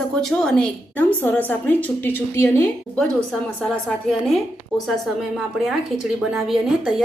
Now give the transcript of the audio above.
શકો છો. અને એકદમ સરસ આપણે છૂટી છૂટી અને ખૂબ જ ઓછા મસાલા સાથે અને ઓછા સમયમાં આપણે આ ખીચડી બનાવી અને તૈયાર.